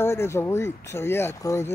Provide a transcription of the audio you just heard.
Carrot is a root, so yeah, it grows.